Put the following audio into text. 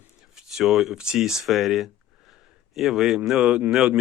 в цій сфері. І ви неодмінно.